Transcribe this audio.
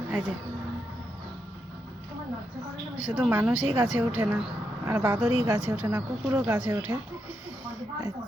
এই যে শুধু মানুষই গাছে ওঠে না, আর বাঁদরই গাছে ওঠে না, কুকুরও গাছে ওঠে।